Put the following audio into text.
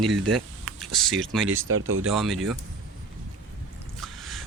Mendilli'de sıyırtma ile istavrit avı devam ediyor.